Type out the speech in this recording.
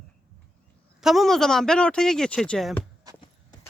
Tamam o zaman ben ortaya geçeceğim.